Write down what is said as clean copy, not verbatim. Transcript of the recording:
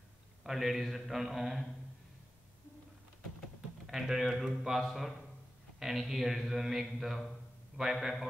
Already is turned on. Enter your root password, and here is make the Wi-Fi.